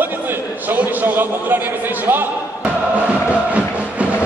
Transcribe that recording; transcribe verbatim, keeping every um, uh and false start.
本日勝利賞が贈られる選手は。